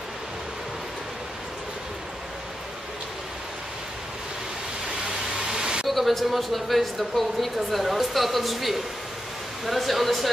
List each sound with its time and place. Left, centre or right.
5.0 s vehicle: right
5.9 s speech: centre